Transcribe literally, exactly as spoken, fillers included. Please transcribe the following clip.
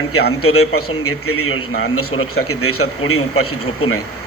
की अंत्योदयपासून घेतलेली योजना अन्न सुरक्षा, की देशात कोणी उपाशी झोपू नये.